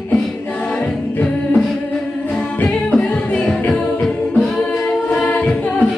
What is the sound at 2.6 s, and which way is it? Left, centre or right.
Music, left.